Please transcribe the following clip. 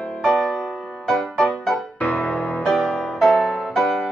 (no speech)